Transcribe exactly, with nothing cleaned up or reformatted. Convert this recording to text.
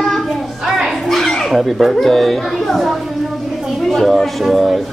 Happy birthday, Joshua.